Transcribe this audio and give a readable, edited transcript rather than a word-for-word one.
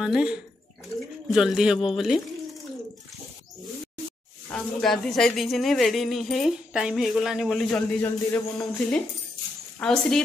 ମାନେ ଜଲ୍ଦି ହେବ ବୋଲି। ଆଉ ମୁଁ ଗାଧି ସାରି ଦେଇଚିନି, ରେଡ଼ି ନି ହେଇ, ଟାଇମ୍ ହେଇଗଲାନି ବୋଲି ଜଲ୍ଦି ଜଲ୍ଦିରେ ବନଉଥିଲି। ଆଉ ଶ୍ରୀ।